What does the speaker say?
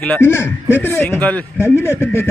இல்ல, சிங்கிள். கையில.